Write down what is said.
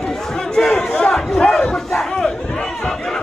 Big shot. You heard it with that.